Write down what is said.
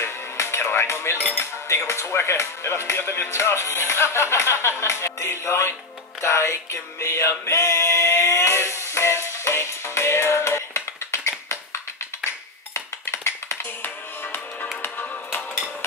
Kan du række mig mælken? Det kan du tro, jeg kan. Ellers bliver det lidt tørt. Det er løgn. Der er ikke mere mælk. Mælk, ikke mere mælk.